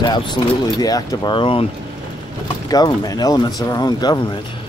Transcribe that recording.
Absolutely the act of our own government, elements of our own government.